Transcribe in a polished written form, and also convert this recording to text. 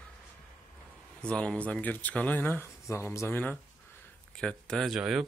Zalimizdan kelib chiqadi yana. Zalimiz ham yana katta, ajoyib.